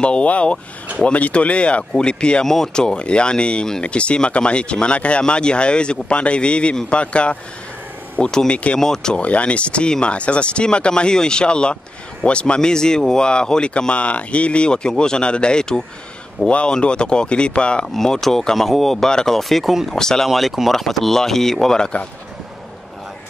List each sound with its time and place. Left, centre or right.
0.0 s speech: left
2.4 s speech: centre
9.1 s speech: left
17.9 s speech: centre
20.2 s speech: centre
21.7 s speech: centre